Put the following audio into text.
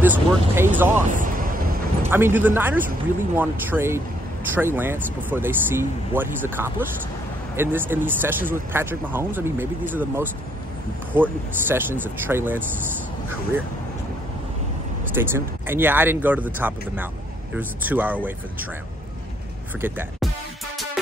This work pays off. I mean, do the Niners really want to trade Trey Lance before they see what he's accomplished in these sessions with Patrick Mahomes? I mean, maybe these are the most important sessions of Trey Lance's career. Stay tuned. And yeah, I didn't go to the top of the mountain. There was a 2-hour wait for the tram. Forget that.